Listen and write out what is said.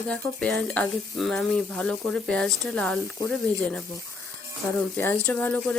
দেখো পেঁয়াজ আগে আমি ভালো করে পেঁয়াজটা লাল করে ভেজে নেব, কারণ পেঁয়াজটা ভালো করে।